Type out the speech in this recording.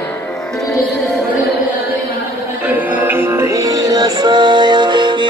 तो जैसे जैसे बड़े होते जाते हैं, माता पिता के ऊपर। तेरा साया।